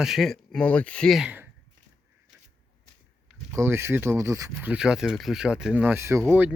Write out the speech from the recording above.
Наші молодці. Коли світло будуть включати, виключати на сьогодні.